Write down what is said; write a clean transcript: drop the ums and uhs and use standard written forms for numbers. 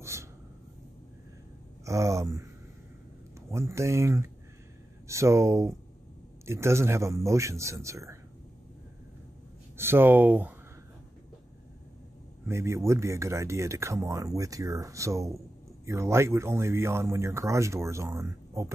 One thing, so it doesn't have a motion sensor. So maybe it would be a good idea to come on with your, so your light would only be on when your garage door is on, open.